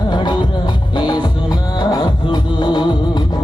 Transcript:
యేసునాథుడు.